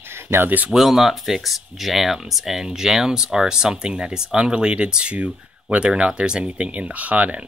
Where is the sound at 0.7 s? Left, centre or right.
Centre.